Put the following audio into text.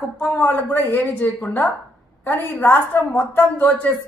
కుప్పం వాళ్ళకు కూడా ఏమీ చేయకుండా, కానీ ఈ రాష్ట్రం మొత్తం.